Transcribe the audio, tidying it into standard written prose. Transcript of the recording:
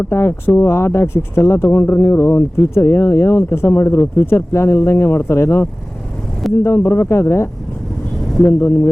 Tax, ಆ tax ಇಷ್ಟೆಲ್ಲ ತೊಗೊಂಡ್ರೆ ನೀವು ಒಂದು ಫ್ಯೂಚರ್ ಏನೋ ಏನೋ ಒಂದು ಕೆಲಸ ಮಾಡಿದ್ರು ಫ್ಯೂಚರ್ ಪ್ಲ್ಯಾನ್ ಇಲ್ದಂಗೆ ಮಾಡ್ತಾರೆ. ಏನೋ ಇದರಿಂದ ಒಂದು ಬರಬೇಕಾದ್ರೆ ಇಲ್ಲೊಂದು ನಿಮಗೆ.